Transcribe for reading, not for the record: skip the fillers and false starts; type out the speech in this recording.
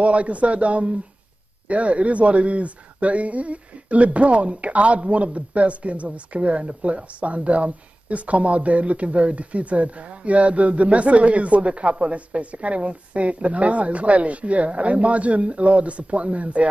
Well, like I said, yeah, it is what it is. LeBron had one of the best games of his career in the playoffs, and he's come out there looking very defeated. Yeah, the message is he put the cap on his face. You can't even see the face clearly. Yeah, I imagine a lot of disappointment.